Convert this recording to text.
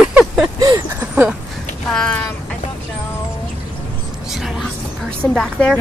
I don't know. Should I ask the person back there?